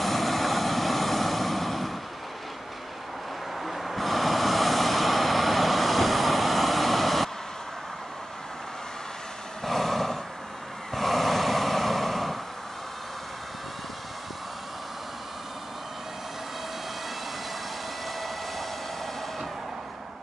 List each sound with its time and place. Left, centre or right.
0.0 s vehicle: centre
3.6 s vehicle: centre
9.7 s vehicle: centre
18.0 s hair dryer: centre